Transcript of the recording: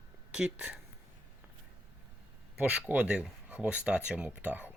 Кіт пошкодив хвоста цьому птаху.